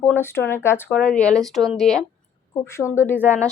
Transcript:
সম্পূর্ণ স্টোনের কাজ করা, রিয়েল স্টোন দিয়ে খুব সুন্দর ডিজাইনার।